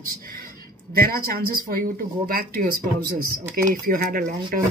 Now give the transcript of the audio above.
There are chances for you to go back to your spouses, okay, if you had a long-term